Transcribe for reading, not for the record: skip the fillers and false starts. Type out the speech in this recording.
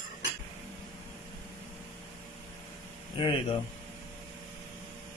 There you go.